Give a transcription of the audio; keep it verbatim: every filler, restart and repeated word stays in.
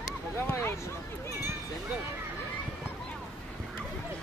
Pa dawaj. Sendo.